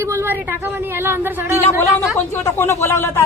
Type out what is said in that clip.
बोलवा रे, टाका म्हणे याला अंदर सगळं. तिला बोलावलं कोणती होतं, कोण बोलावलं तर.